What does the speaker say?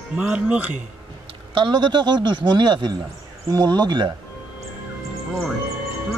মারলো কে? তার লগে তো কেউর দুশমনি আছিল না, ই মরলো কিলা? ওই, তুই